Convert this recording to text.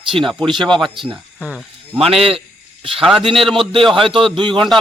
পাচ্ছি না, পরিষেবা পাচ্ছি না। মানে সারাদিনের মধ্যে হয়তো 2 ঘন্টা।